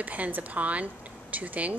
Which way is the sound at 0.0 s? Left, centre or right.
Right.